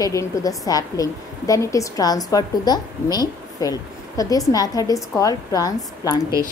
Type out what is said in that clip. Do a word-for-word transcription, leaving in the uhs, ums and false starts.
Into the sapling, then it is transferred to the main field. So this method is called transplantation.